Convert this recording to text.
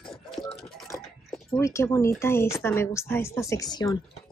Uy, qué bonita esta. Me gusta esta sección.